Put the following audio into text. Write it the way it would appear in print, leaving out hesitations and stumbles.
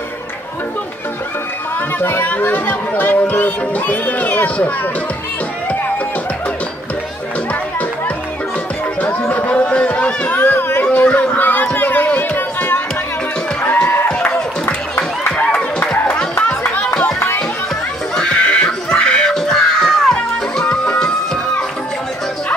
Uhdahn liohdi me olehdi dene roson. Sasi lopwurda irasi liohdi me olehdi, irasi lopwurda.